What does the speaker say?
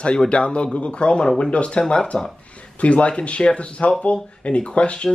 How you would download Google Chrome on a Windows 10 laptop. Please like and share if this was helpful. Any questions?